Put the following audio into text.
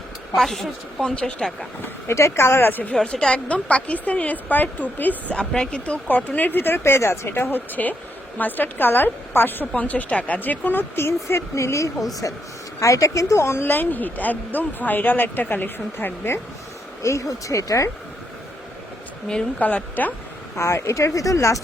550 টাকা। এটা কালার আছে ভিউয়ার্স, এটা একদম পাকিস্তানি inspired two piece, আপনারা কিন্তু কটনের ভিতরে পেয়ে যাচ্ছে। এটা হচ্ছে মাস্টার্ড কালার, 550 টাকা। যে কোনো তিন সেট নিলেই হোলসেল। আর এটা কিন্তু অনলাইন হিট, একদম ভাইরাল একটা কালেকশন থাকবে। এই হচ্ছে এটার মেরুন কালারটা, আর এটার ভিতর লাস্ট।